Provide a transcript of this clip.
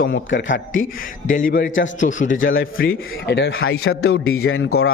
চমৎকার খাটটি delivery charge 64 জেলায় free. এটার হাইসাতেও ডিজাইন করা।